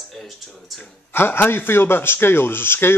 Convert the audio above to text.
Edge to a 10. How you feel about the scale? Is the scale